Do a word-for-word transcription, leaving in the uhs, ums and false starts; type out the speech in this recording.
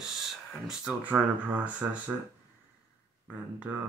I'm still trying to process it, and uh,